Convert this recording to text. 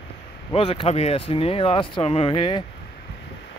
Was a cubby house in here last time we were here.